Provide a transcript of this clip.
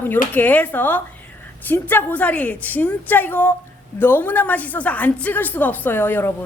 이렇게 해서 진짜 고사리 진짜 이거 너무나 맛있어서 안 찍을 수가 없어요, 여러분.